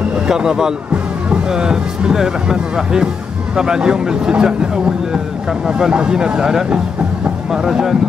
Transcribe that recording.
كرنفال. بسم الله الرحمن الرحيم. طبعا اليوم الافتتاح الأول الكرنفال مدينة العرائش، مهرجان.